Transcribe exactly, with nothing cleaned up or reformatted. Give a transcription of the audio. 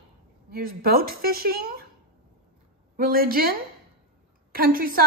Here's boat fishing, religion, countryside.